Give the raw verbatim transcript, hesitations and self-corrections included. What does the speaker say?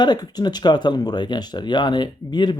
Karekök içine çıkartalım burayı gençler. Yani bir.